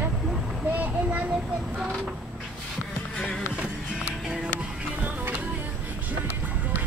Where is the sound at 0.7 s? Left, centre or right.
Right.